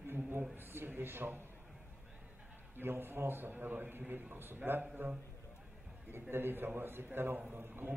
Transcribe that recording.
Toubon Sir des Champs, qui en France, après avoir écumé les courses plates, est allé faire voir ses talents dans le Grand